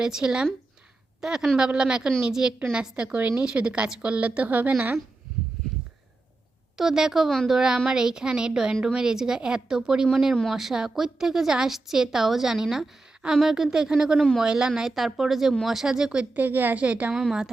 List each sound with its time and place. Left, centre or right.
0.0 s a woman's voice: centre
6.7 s a woman's voice: centre
14.2 s a woman's voice: centre
14.4 s a woman's voice: centre
17.2 s a woman's voice: centre